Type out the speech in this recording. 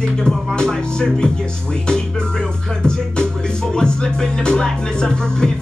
Think about my life seriously, keep it real continuous. Before I slip into blackness, I prepare.